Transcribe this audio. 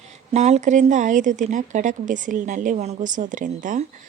4ರಿಂದ 5 ದಿನ ಖಡಕ್ ಬಿಸಿಲಿನಲ್ಲಿ ಒಣಗಿಸೋದ್ರಿಂದ.